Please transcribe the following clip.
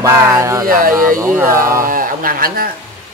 Ba với ông Nam Ảnh á.